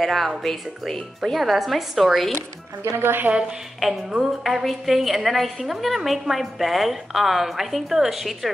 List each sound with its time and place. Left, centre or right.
0.0 s a woman's voice: centre
3.0 s speech: right
3.3 s a woman's voice: right
4.4 s a woman's voice: centre